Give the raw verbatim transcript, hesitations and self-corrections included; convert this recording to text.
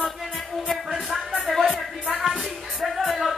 No tiene un empresario, te voy a explicar a ti. Dentro de los